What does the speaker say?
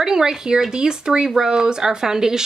Starting right here, these three rows are foundation.